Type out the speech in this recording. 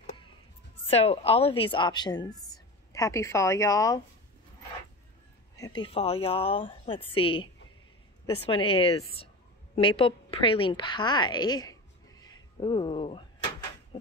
So all of these options. Happy fall, y'all. Happy fall, y'all. Let's see. This one is maple praline pie. Ooh.